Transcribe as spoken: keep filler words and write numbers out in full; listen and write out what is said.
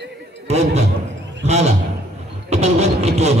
Enta, Jala, Kiplova.